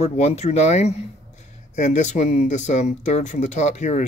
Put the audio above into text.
1 through 9. And this one, this third from the top here